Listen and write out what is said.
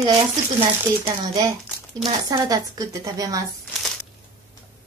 が安くなっていたので、今サラダ作って食べます。